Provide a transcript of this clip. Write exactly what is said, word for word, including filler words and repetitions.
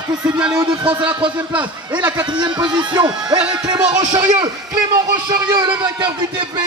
Que c'est bien Léo de France à la troisième place et la quatrième position, et Clément Rocherieux, Clément Rocherieux, le vainqueur du T F.